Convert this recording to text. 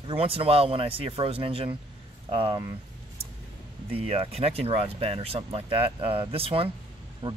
Every once in a while when I see a frozen engine, the connecting rods bend or something like that. This one, we're